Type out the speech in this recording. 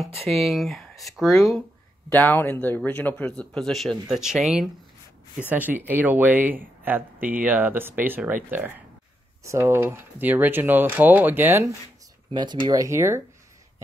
Mounting screw down in the original position. The chain essentially ate away at the spacer right there. So the original hole, again, is meant to be right here.